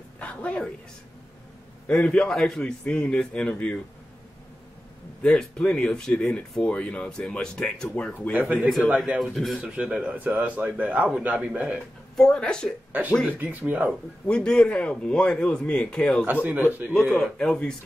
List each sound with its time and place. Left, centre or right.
0.2 s a sound: centre
1.9 s speech: centre
5.2 s speech: centre
8.3 s speech: centre
8.6 s a man's voice: centre
8.9 s a man's voice: centre
9.2 s a man's voice: centre
9.6 s a man's voice: centre
12.2 s speech: centre
13.3 s speech: right
14.2 s speech: centre
16.4 s speech: right
16.9 s speech: centre